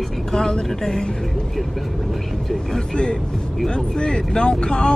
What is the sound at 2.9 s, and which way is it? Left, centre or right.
Speech, left.